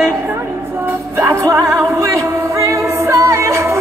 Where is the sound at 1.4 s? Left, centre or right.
Right.